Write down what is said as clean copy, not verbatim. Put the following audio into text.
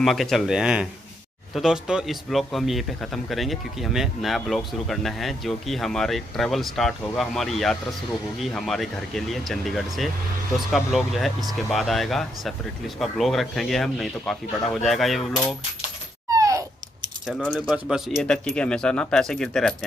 के चल रहे हैं। तो दोस्तों इस ब्लॉग को हम यहीं पे ख़त्म करेंगे क्योंकि हमें नया ब्लॉग शुरू करना है, जो कि हमारे ट्रैवल स्टार्ट होगा, हमारी यात्रा शुरू होगी हमारे घर के लिए चंडीगढ़ से। तो उसका ब्लॉग जो है इसके बाद आएगा, सेपरेटली उसका ब्लॉग रखेंगे हम, नहीं तो काफ़ी बड़ा हो जाएगा ये ब्लॉग। चलो ले बस बस, ये धक्के के हमेशा ना पैसे गिरते रहते हैं।